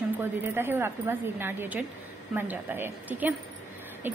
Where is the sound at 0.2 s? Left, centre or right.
Centre.